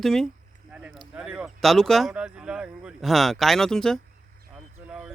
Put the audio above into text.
तुम्ही? तालुका? जिल्हा हिंगोली. हां, काय नाव तुमचं? आमचं नाव.